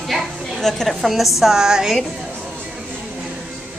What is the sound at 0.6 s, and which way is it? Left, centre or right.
Speech, centre.